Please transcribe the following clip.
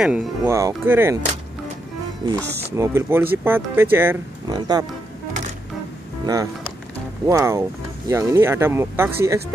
Wow, keren. Wis, mobil polisi PCR, mantap. Nah, wow, yang ini ada taksi ekspres.